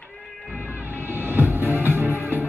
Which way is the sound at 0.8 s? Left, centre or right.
Right.